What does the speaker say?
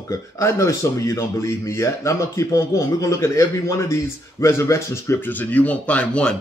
I know some of you don't believe me yet, and I'm going to keep on going. We're going to look at every one of these resurrection scriptures, and you won't find one.